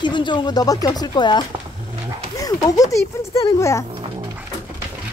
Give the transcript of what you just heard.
기분 좋은 거 너밖에 없을 거야. 오고도 이쁜 짓 하는 거야.